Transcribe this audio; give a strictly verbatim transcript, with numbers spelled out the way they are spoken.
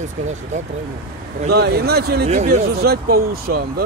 Сказал, что да, правильно. Да, и начали тебе Я- я жужжать по ушам, да?